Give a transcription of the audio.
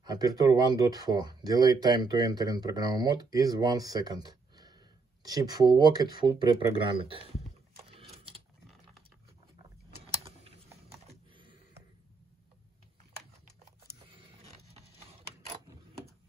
Aperture 1.4. Delay time to enter in program mode is 1 second. Chip full worked, full pre-programmed.